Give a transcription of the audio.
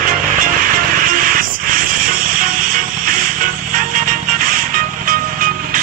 (no speech)